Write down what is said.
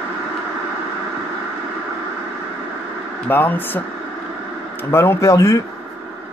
Barnes. Ballon perdu.